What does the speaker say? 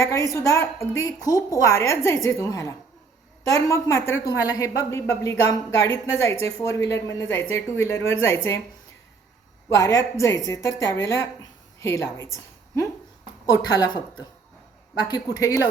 संध्याकाळीसुद्धा अगदी खूप वाऱ्यात जायचं आहे तुम्हाला, तर मग मात्र तुम्हाला हे बबली बबली गाम, गाडीतनं जायचं आहे, फोर व्हीलरमधनं जायचं आहे, टू व्हीलरवर जायचं आहे, वाऱ्यात जायचं आहे, तर त्यावेळेला हे लावायचं ओठाला फक्त, बाकी कुठेही लावू.